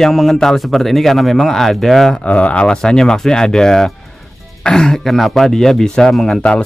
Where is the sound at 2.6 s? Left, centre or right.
Centre.